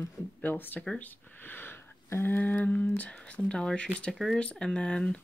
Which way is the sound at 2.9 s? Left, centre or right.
Left.